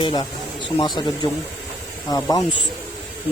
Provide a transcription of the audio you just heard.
Sumasagad yung bounce.